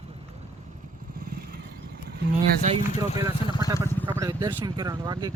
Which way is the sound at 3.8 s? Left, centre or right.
Centre.